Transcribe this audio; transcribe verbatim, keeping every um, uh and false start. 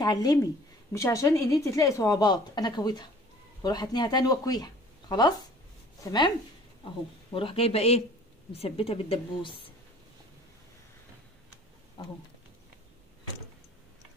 تتعلمي، مش عشان ان انت تلاقي صعوبات. أنا كويتها وأروح اتنيها تاني واكويها، خلاص تمام اهو. وأروح جايبه إيه، مثبتة بالدبوس اهو.